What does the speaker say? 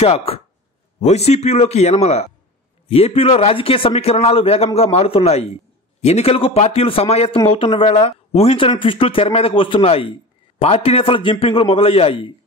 Shock. వైసీపీలోకి యనమల. ఏపీలో రాజకీయ సమీకరణాలు వేగంగా మారుతున్నాయి. ఎన్నికలకు పార్టీలు సమాయత్తం అవుతున్న వేళ ఊహించని ట్విస్టులు తెర మీదకు వస్తున్నాయి. పార్టీ నేతల జంపింగులు మొదలయ్యాయి.